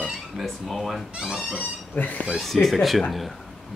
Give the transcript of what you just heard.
The small one come up first. By C-section, yeah.